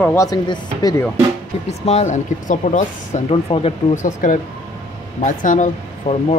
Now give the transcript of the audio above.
For watching this video. Keep smile and keep support us, and don't forget to subscribe my channel for more.